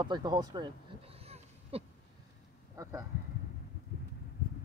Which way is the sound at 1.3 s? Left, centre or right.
Right.